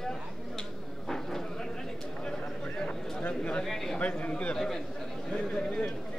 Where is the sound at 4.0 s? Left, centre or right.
Left.